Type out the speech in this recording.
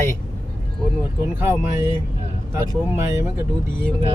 โกนหนวดโกนเข้าใหม่ ตัดผมใหม่มันก็ดูดีมันก็